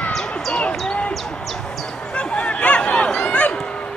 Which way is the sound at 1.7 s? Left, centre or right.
Centre.